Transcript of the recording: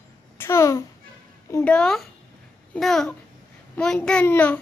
ঠ, ড, ধ, মূর্ধন্য।